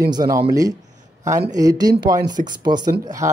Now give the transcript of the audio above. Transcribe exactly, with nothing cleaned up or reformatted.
Anomaly and eighteen point six percent had.